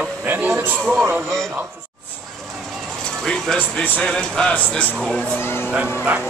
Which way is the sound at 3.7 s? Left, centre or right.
Centre.